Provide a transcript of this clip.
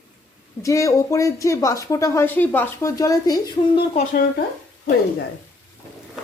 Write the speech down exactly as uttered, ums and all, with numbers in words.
যে ওপরের যে বাষ্পটা হয় সেই বাষ্পর জলেতেই সুন্দর কষানোটা হয়ে যায়।